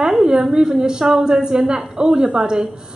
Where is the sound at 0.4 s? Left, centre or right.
Centre.